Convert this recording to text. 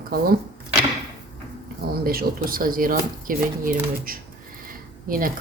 Bakalım. 15-30 Haziran 2023. Yine.